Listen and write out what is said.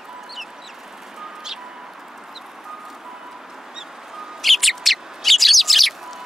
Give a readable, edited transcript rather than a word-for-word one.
(no speech)